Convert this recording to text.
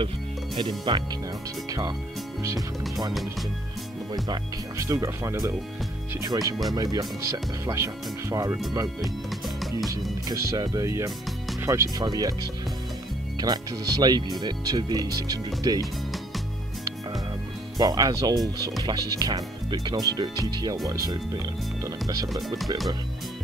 Of heading back now to the car. We'll see if we can find anything on the way back. I've still got to find a little situation where maybe I can set the flash up and fire it remotely using, because the 565EX can act as a slave unit to the 600D. Well, as all sort of flashes can, but it can also do it TTL wise. So, you know, I don't know. Let's have a look with a bit of a